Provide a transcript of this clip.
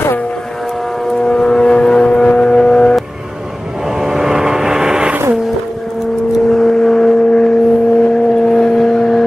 (no speech)